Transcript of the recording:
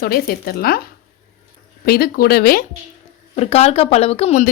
சேர்த்துடலாம். இப்போ இது கூடவே ஒரு 1/4 கப் அளவுக்கு முந்திரி.